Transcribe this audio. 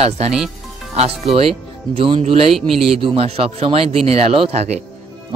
রাজধানী অসলোয় June July মিলিয়ে 2 মাস সবসময় দিনের আলো থাকে।